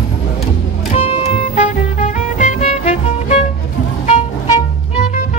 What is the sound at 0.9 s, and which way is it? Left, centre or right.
Music, left.